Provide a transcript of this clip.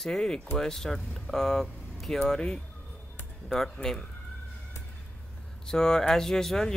Say request dot query dot name. So as usual,